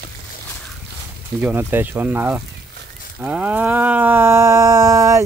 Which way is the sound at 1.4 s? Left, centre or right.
Centre.